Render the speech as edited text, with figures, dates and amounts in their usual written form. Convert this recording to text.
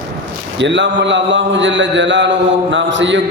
எல்லாம் வல்ல அல்லாஹு ஜல்ல ஜலாலுஹு நாம் செய்ய.